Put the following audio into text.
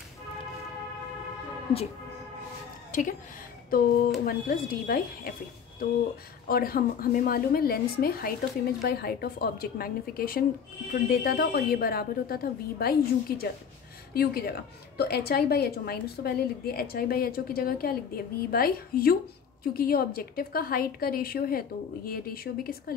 जी, ठीक है। तो 1 plus D by F E। तो और हमें मालूम है लेंस में height of image by height of object magnification देता था और ये बराबर होता था we by you की जगह। तो HI by HO, minus तो पहले लिख दिया, HI by HO की जगह क्या लिख दिया, we by you, क्योंकि ये ऑब्जेक्टिव का हाइट का रेशियो है तो ये रेशियो भी किसका?